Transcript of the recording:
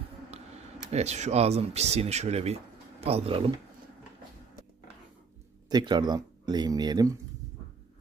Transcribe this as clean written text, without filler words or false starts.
Evet, şu ağzının pisliğini şöyle bir kaldıralım. Tekrardan lehimleyelim.